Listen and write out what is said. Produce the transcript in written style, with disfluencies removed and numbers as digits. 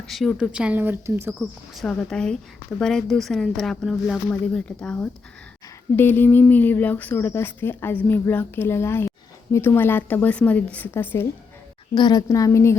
साक्षी YouTube चॅनलवर तुमचं खूप खूप स्वागत आहे. तर बऱ्याच दिवसानंतर आपण ब्लॉगमध्ये भेटत आहोत. डेली मी मिनी ब्लॉग सोडत असते. आज मी ब्लॉग केलेला आहे. मी तुम्हाला आत्ता बसमध्ये दिसत असेल. घरातून आम्ही निघालो.